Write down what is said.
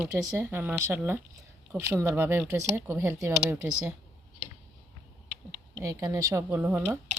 উঠেছে আর মাশাআল্লাহ খুব সুন্দরভাবে উঠেছে, খুব হেলদিভাবে উঠেছে। এখানে সবগুলো হলো।